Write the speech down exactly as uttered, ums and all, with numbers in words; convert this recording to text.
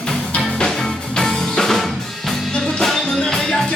Не питай мене, як я.